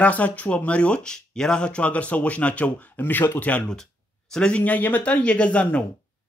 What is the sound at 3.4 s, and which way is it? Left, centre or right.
Speech, left.